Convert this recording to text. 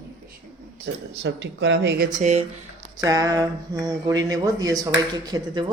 সব ঠিক করা হয়ে গেছে। চা গড়িয়ে নেব, দিয়ে সবাইকে খেতে দেবো।